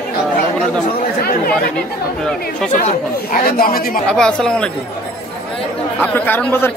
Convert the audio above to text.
লবণের দাম একটু বাড়েনি, আপনারা সচেতন হন। আপা আসসালামু আলাইকুম, আপনি কারণ বাজার।